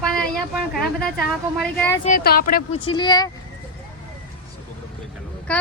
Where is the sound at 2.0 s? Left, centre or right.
Left.